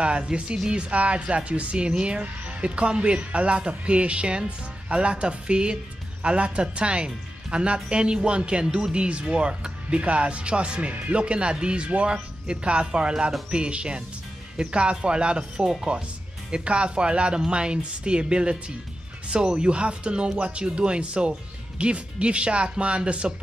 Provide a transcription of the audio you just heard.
You see these arts that you see in here, it come with a lot of patience, a lot of faith, a lot of time. And not anyone can do these work because, trust me, looking at these work, it calls for a lot of patience. It calls for a lot of focus. It calls for a lot of mind stability. So you have to know what you're doing. So give Shortman the support.